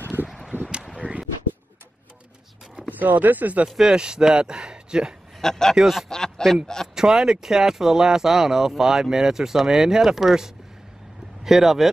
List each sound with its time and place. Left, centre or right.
0.5 s a sound: right
0.9 s a sound: right
2.9 s speech: right
3.6 s speech: centre
5.4 s a man's voice: centre
5.8 s speech: centre
6.0 s a man's voice: centre
7.0 s speech: centre